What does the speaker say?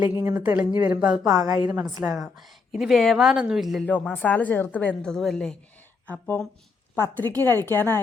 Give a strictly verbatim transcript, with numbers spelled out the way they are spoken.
ഇങ്ങനെ തെളിഞ്ഞ് വരുമ്പോൾ അത് പാകമായി എന്ന് മനസ്സിലാകാം. ഇനി വേവാനൊന്നും ഇല്ലല്ലോ, മസാല ചേർത്ത് വെന്തതും അല്ലേ. അപ്പം പത്തിരിക്ക് കഴിക്കാനായി.